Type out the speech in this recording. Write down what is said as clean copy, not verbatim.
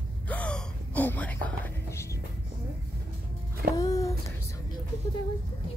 Oh my gosh. Those are so cute. They're like.